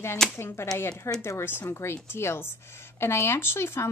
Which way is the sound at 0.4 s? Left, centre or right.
Left.